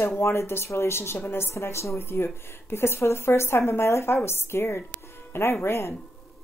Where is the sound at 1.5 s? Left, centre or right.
Left.